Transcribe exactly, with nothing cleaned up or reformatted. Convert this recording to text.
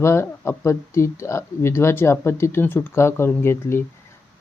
आपत्ती विधवाची आपत्तीतून सुटका करून घेतली.